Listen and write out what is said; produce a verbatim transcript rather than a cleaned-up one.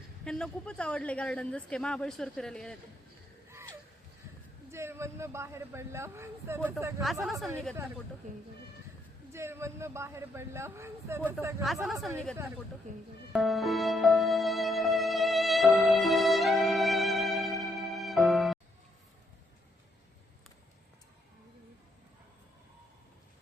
ह्यांना खूपच आवडले गार्डन, जसं काही महाबळेश्वर फिरायला गेले ते. जेलमधनं बाहेर पडला. फोटो असा नसेल निघत ना फोटो. जेलमधनं बाहेर पडला. फोटो असा नसेल निघत ना फोटो.